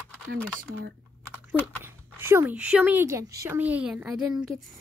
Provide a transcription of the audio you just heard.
I'm just smart. Wait, show me again. Show me again. I didn't get.